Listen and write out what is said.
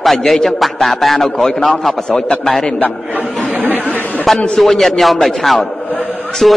បើនិយាយចឹងប៉ះតាតានៅក្រោយខ្នងថប់ប្រស្រោចទឹកដែរទេមិនដឹងប៉ិនសួរញាតិញោមដោយឆោតសួរ។